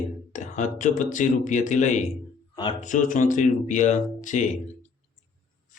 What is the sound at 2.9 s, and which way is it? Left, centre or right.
Speech, left.